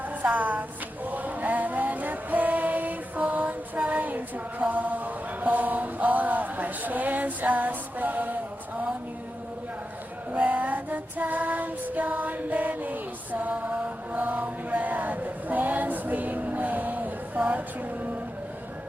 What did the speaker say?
สามสี่ I'm at a payphone trying to call home. All of my change are spent on you. Where the time's gone, baby, it's all wrong. Where the plans we made for two?